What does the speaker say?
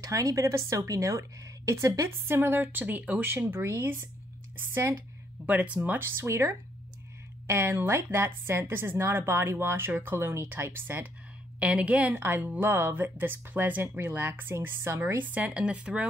Tiny bit of a soapy note. It's a bit similar to the Ocean Breeze scent, but it's much sweeter. And like that scent, this is not a body wash or a cologne type scent. And again, I love this pleasant, relaxing, summery scent, and the throw.